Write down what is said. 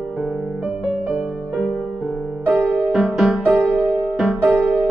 (no speech)